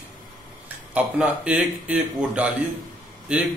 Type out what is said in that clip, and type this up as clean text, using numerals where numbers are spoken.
अपना एक एक वोट डालिए, एक।